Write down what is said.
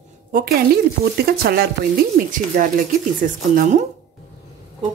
Okay అండి, ఇది పూర్తిగా చల్లారిపోయింది. మిక్సీ జార్లోకి తీసేసుకుందాము.